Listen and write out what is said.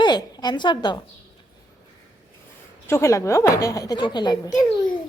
Answer দাও। চোখে লাগবে বাবা, এটা এটা চোখে লাগবে।